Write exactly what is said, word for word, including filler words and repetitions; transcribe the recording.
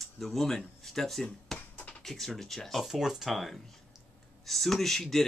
The woman steps in, kicks her in the chest. A fourth time. Soon as she did